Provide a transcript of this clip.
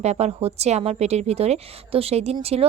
ব্যাপার হচ্ছে আমার পেটের ভিতরে। তো সেই দিন ছিল।